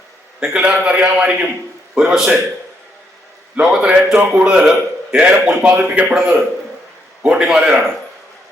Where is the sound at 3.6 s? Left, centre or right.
Centre.